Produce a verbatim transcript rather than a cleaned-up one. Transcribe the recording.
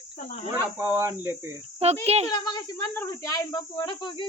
वडापाव आणले ते. ओके. तुला मगाशी म्हणणार होती, आई बापू वडापाव घेऊन.